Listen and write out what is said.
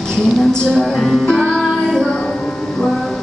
Came and turned my whole world.